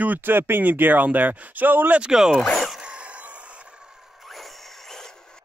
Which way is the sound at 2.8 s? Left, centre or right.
Centre.